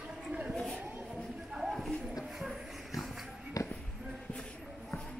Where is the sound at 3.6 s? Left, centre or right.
Left.